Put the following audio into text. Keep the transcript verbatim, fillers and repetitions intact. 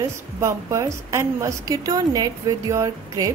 Bumpers and mosquito net with your crib.